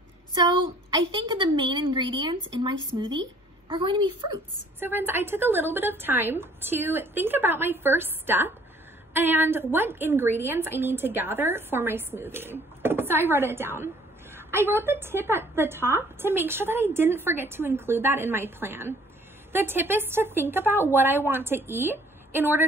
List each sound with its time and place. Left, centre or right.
0.3 s a woman's voice: centre